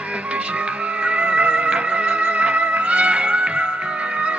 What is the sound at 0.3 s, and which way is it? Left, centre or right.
Music, right.